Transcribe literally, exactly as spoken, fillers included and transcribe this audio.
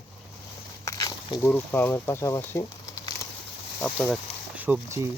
গরু ফার্মের পাশাপাশি আপনারা সবজি।